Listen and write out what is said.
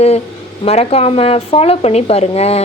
மறக்காமல் ஃபாலோ பண்ணி பாருங்கள்.